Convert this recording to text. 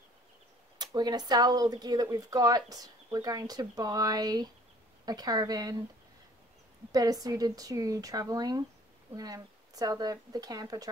We're going to sell all the gear that we've got. We're going to buy a caravan better suited to traveling. We're going to sell the camper.